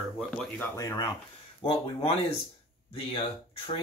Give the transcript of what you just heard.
What you got laying around. What we want is the tray.